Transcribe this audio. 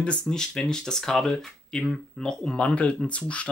Zumindest nicht, wenn ich das Kabel im noch ummantelten Zustand